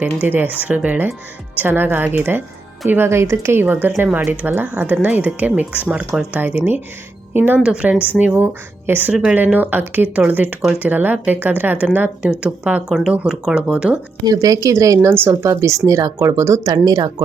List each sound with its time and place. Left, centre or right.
0.0 s speech: right
3.1 s speech: right
7.6 s speech: centre
12.3 s speech: centre
14.3 s a woman's voice: right
14.9 s speech: right
15.4 s speech: right
16.1 s speech: right
16.6 s speech: right